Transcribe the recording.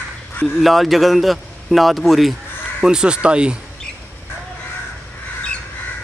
Lal Jagannath Puri, 1927।